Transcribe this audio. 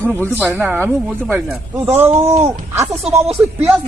বলতে পারি না, আমিও বলতে পারি না। তো দাদাবাবু, আসার সময় অবশ্যই পেঁয়াজ।